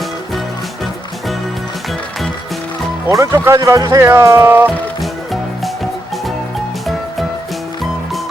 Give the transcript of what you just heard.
오른쪽까지 봐주세요.